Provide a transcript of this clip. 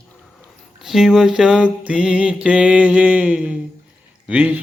शिवशक्तीचे हे.